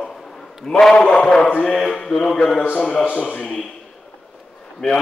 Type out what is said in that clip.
Membre à part entière de l'Organisation des Nations Unies. Mais en